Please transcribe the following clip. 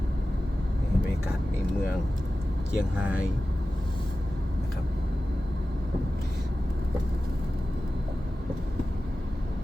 นี่บรรยากาศในเมืองเจียงไฮ้ นะครับ